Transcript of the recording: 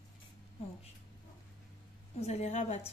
Donc, vous allez rabattre.